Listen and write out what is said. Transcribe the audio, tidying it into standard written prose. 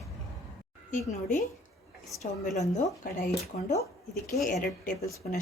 ಈಗ ನೋಡಿ, ಸ್ಟವ್ ಮೇಲೆ ಒಂದು ಕಡಾಯಿ ಇಟ್ಕೊಂಡು ಇದಕ್ಕೆ 2 ಟೇಬಲ್ ಸ್ಪೂನ್.